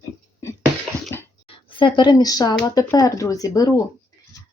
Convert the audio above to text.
Все перемішала. Тепер, друзі, беру.